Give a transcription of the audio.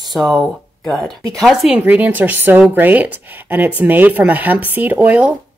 So good. Because the ingredients are so great and it's made from a hemp seed oil,